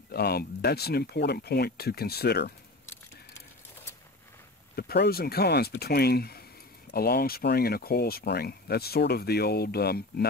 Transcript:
That's an important point to consider. The pros and cons between a long spring and a coil spring. That's sort of the old